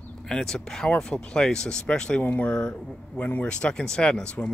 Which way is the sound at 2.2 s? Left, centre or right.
Left.